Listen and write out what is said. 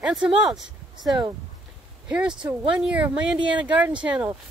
And some mulch. So here's to 1 year of my Indiana Garden Channel.